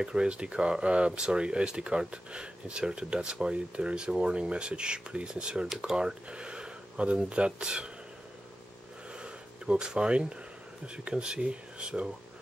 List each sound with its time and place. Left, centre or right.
0.0 s speech: centre
9.2 s a sound: centre
11.1 s speech: centre